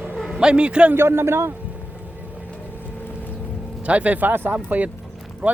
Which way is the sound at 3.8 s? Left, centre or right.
Centre.